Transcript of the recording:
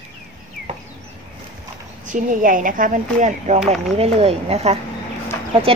ชิ้นใหญ่ๆนะคะเพื่อนๆรองแบบนี้ไว้เลยนะคะ เขาจะ